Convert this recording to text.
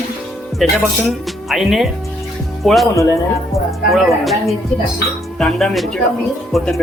त्याच्यापासून आईने पोळा बनवलाय ना? पोळा बनवला. मिरची टाकली. कांदा, मिरची टाकून, कोथिंबीर.